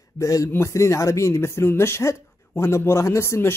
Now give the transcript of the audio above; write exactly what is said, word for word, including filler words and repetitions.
الممثلين العربيين يمثلون مشهد وهن وراها نفس المشهد.